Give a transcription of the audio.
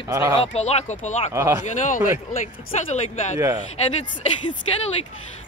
Like, oh, Polako, Polako, you know, like something like that. Yeah. And it's kind of like.